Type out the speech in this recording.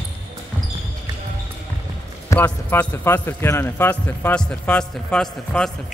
Faster, faster, faster, Kenane, faster, faster, faster, faster, faster.